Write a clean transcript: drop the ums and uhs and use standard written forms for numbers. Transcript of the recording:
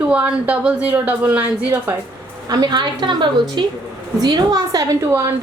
1009905। আমি আরেকটা নাম্বার বলছি, 01721।